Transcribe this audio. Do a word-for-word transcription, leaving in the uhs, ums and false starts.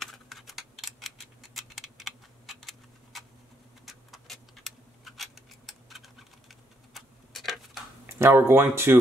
Now we're going to